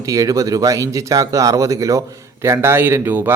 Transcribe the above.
70 രൂപ. ഇഞ്ചി ചാക്ക് 60 കിലോ 2000 രൂപ.